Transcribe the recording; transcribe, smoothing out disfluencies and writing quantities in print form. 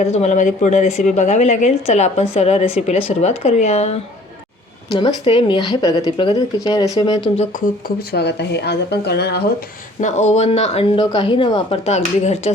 तर तुम्हाला माझी पूर्ण रेसिपी बघावी लागेल. चला, आपण सरळ रेसिपीला सुरुवात करूया. नमस्ते, मी आहे प्रगती. प्रगती किचन रेसिपीमध्ये तुमचं खूप खूप स्वागत आहे. आज आपण करणार आहोत ना ओव्हन ना अंडो काही न वापरता अगदी घरच्या.